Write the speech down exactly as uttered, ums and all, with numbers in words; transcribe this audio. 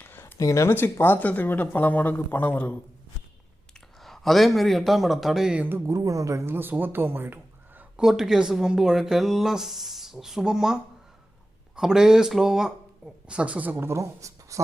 நீங்கள் நினச்சி பார்த்ததை விட பல மடங்கு பண வரவு. அதேமாரி எட்டாம் இடம் தடையை வந்து குருவனன்ற இதில் சுபத்துவம் ஆகிடும். கோர்ட்டு கேஸு, வம்பு வழக்கு எல்லாம் சுபமாக அப்படியே ஸ்லோவாக சக்ஸஸை கொடுத்துரும்.